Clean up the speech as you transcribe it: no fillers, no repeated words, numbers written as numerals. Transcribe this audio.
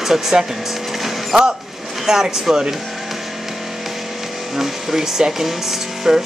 Took seconds. Oh, that exploded. And I'm 3 seconds to first.